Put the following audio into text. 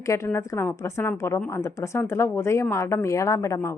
கேட்ட நேரத்துக்கு நம்ம பிரசனம் போகிறோம். அந்த பிரசனத்தில் உதயம் ஆடம் 7ஆம் இடமாக.